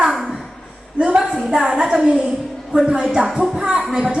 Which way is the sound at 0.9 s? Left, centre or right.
Right.